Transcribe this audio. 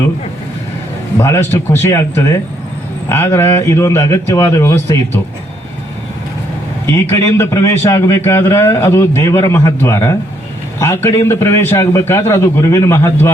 ಬಹಳಷ್ಟು ಖುಷಿ ಆಗ್ತದೆ. ಆದ್ರೆ ಇದೊಂದು ಅಗತ್ಯವಾದ ವ್ಯವಸ್ಥೆ ಇತ್ತು. ಈ ಕಡೆಯಿಂದ ಪ್ರವೇಶ ಆಗಬೇಕಾದ್ರೆ ಅದು ದೇವರ ಮಹದ್ವಾರ, ಆ ಕಡೆಯಿಂದ ಪ್ರವೇಶ ಆಗಬೇಕಾದ್ರೆ ಅದು ಗುರುವಿನ ಮಹದ್ವಾರ.